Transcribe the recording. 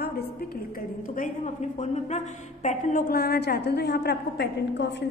और इस पर क्लिक कर देंगे। तो गाइस हम अपने फ़ोन में अपना पैटर्न लॉक लगाना चाहते हैं तो यहाँ पर आपको पैटर्न का ऑप्शन।